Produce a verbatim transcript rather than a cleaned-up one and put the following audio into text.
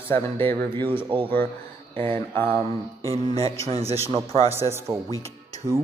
Seven day review is over, and I'm in that transitional process for week two.